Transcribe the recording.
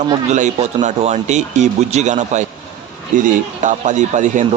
ముగ్ధులైపోతున్నటువంటి ఈ బుజ్జి గణపై ఇది 10-15.